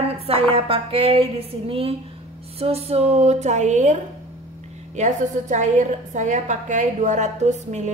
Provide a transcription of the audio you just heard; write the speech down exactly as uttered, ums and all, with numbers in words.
Saya pakai di sini susu cair. Ya, susu cair saya pakai dua ratus mililiter.